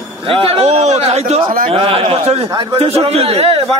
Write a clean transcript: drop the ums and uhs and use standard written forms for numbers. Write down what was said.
ও তাই তো, 63।